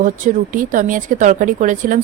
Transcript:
হচ্ছে রুটি। তো আমি আজকে তরকারি করেছিলাম।